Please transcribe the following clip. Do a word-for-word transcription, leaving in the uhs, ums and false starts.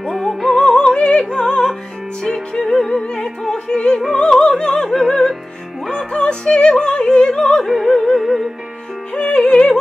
想いが地球へと広がる。私は祈る。平。